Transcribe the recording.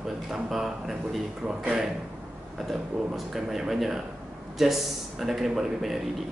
Tambah, anda boleh keluarkan ataupun masukkan banyak-banyak. Just anda kena buat lebih banyak reading.